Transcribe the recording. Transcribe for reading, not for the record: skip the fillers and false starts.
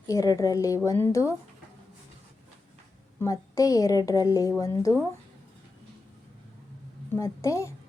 ಎರಡರಲ್ಲಿ ಒಂದು, ಮತ್ತು ಎರಡರಲ್ಲಿ ಒಂದು, ಮತ್ತು.